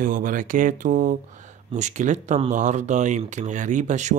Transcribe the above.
وبركاته. مشكلتنا النهاردة يمكن غريبة شوية.